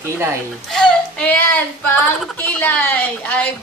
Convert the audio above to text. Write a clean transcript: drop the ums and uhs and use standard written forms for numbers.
Kilay. Ayan, pang kilay.